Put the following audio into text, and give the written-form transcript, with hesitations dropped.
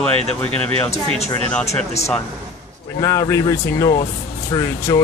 Way that we're going to be able to feature it in our trip this time. We're now rerouting north through Georgia.